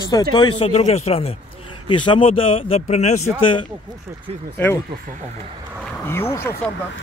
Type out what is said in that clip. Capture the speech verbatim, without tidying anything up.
Isto je to i sa druge strane. I samo da, da prenesete. Ja sam pokušao čizme sa Evo. jutros ovu. I ušao sam da.